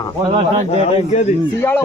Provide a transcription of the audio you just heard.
શિયાળો.